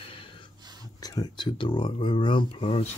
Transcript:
Connected the right way around, polarity.